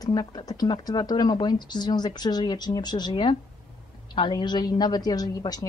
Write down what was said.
takim aktywatorem, obojętnie czy związek przeżyje, czy nie przeżyje, ale nawet jeżeli właśnie